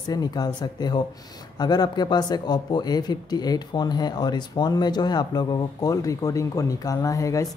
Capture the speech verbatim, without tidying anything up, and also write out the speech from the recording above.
निकाल सकते हो। अगर आपके पास एक Oppo A fifty eight phone है और इस फ़ोन में जो है आप लोगों को कॉल रिकॉर्डिंग को निकालना है गाइस।